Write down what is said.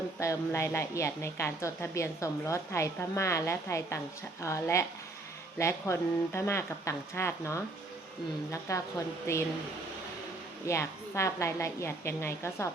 มเติมรายละเอียดในการจดทะเบียนสมรสไทยพม่าและไทยต่างชาติและคนพม่ากับต่างชาติเนาะ แล้วก็คนจีน อยากทราบรายละเอียดยังไงก็สอบ